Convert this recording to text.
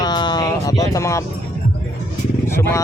About sa mga.